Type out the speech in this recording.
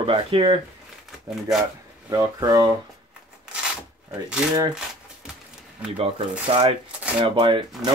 Back here, then you got Velcro right here, and you Velcro the side. Now by no